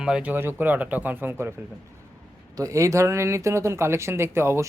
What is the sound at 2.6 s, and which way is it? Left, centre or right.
Speech, right.